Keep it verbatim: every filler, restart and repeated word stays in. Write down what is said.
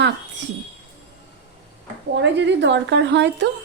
আঁকছি, পরে যদি দরকার হয় তো।